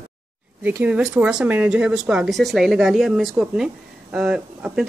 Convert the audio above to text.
देखिए व्यूअर्स, थोड़ा सा मैंने जो है उसको आगे से सिलाई लगा लिया। अब मैं इसको अपने